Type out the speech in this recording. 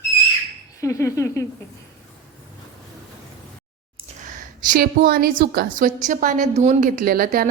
शेपू आणि चुका स्वच्छ पाण्यात धुवून घेतलेला. त्यानंतर.